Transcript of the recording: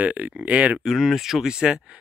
Eğer ürününüz çok ise.